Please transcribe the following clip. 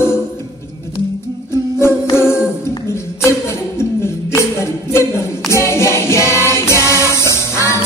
Yeah, yeah, yeah, yeah.